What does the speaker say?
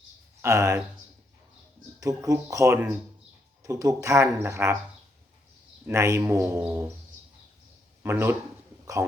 ทุกๆคน ทุกๆท่านนะครับ ในหมู่ มนุษย์ของ